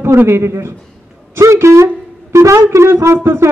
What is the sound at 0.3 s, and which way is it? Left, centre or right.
A man's voice, right.